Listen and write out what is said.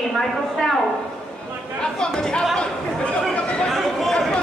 Michael South. Have fun, baby, have fun.